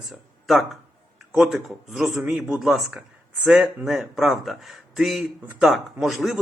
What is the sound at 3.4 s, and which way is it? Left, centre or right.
Speech, centre.